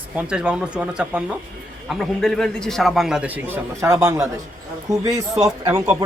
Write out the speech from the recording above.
50, 52, 54, 56। আমরা home delivery দিচ্ছি সারা বাংলাদেশে ইনশাল্লাহ, সারা বাংলাদেশ। খুবই সফট এবং।